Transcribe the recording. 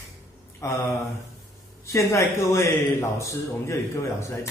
现在各位老师，我们就以各位老师来讲。